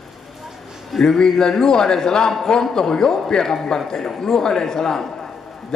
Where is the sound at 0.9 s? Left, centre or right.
Centre.